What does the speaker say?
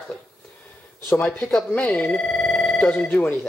So my pickup main doesn't do anything.